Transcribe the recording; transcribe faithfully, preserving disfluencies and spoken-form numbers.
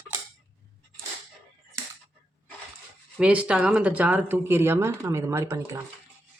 Waste ஆகாமல் இந்த ஜாரை தூக்கி எறியாமல் நம்ம இது மாதிரி பண்ணிக்கலாம்.